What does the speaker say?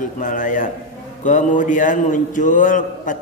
Tasikmalaya. Kemudian muncul.